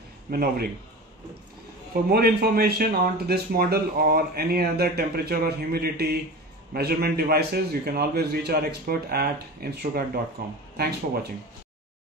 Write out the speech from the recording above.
maneuvering. For more information on to this model or any other temperature or humidity measurement devices, you can always reach our expert at instrukart.com. Thanks for watching.